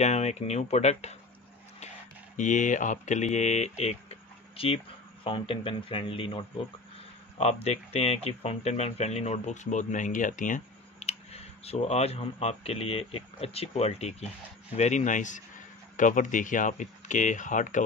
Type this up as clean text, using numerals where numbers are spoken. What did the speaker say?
आया हूँ एक न्यू प्रोडक्ट। ये आपके लिए एक cheap fountain pen friendly notebook. आप देखते हैं कि fountain pen friendly notebooks बहुत महंगी आती हैं। सो आज हम आपके लिए एक अच्छी क्वालिटी की very nice cover, देखिए आप इसके हार्ड कवर।